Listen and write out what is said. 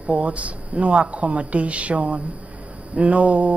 No accommodation, no.